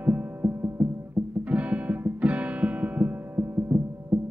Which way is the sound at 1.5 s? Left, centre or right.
Centre.